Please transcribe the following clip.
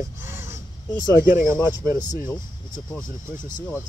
Also getting a much better seal. It's a positive pressure seal.